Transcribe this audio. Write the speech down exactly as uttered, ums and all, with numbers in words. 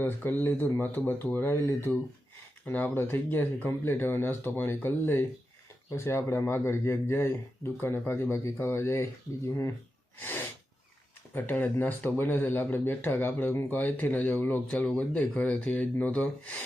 કરી લીધું ને માથું બાથું વરાવી લીધું અને આપણે થઈ ગયા છે કમ્પ્લીટ. હવે નાસ્તો પાણી કરી લઈ, પછી આપણે આમ આગળ ક્યાંક જાય, દુકાને ફાંકી બાકી ખાવા જાય. બીજું હું, અટાણે જ નાસ્તો બને છે એટલે આપણે બેઠા કે આપણે હું અહીંથી જ વ્લોગ ચાલુ કરી દઈ ઘરેથી આજનો તો.